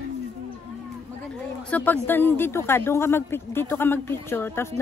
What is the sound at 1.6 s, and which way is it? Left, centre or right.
Speech, centre.